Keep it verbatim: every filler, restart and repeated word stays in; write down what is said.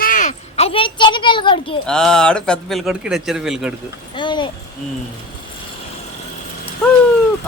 అది పేరు చిన్న పిల్ల కొడుకు. ఆ, ఆడు పెద్ద పిల్ల కొడుకు, ఈడు చిన్న పిల్ల కొడుకు. అవును. ఉమ్.